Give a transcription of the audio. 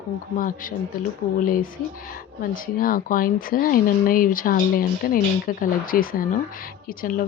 కుంకుమ, అక్షంతలు, పువ్వులు వేసి మంచిగా కాయిన్స్ ఆయన ఉన్నాయి, ఇవి చాలులే అంటే నేను ఇంకా కలెక్ట్ చేశాను కిచెన్లో.